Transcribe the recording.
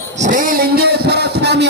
Shri Lingeshwara Swamy.